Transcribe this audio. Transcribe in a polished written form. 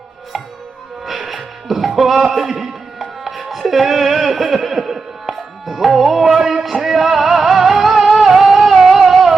ধোয়াইছে। ধোয়াইছে।